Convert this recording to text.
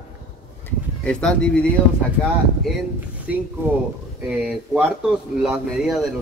Están divididos acá en 5 cuartos. Las medidas de los